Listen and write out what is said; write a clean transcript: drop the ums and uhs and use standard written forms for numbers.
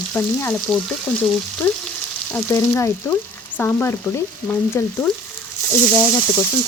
பண்ணி அதில் போட்டு கொஞ்சம் உப்பு, பெருங்காயத்தூள், சாம்பார் பொடி, மஞ்சள் தூள், இது வேகத்துக்கோசரம்.